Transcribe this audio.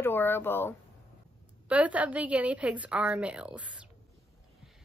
Adorable. Both of the guinea pigs are males.